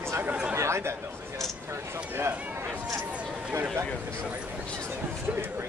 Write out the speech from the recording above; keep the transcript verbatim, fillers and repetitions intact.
He's not gonna go behind that building. Yeah.